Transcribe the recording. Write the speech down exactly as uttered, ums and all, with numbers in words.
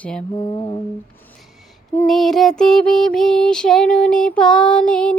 నిరతి విభీషణుని పాలిని.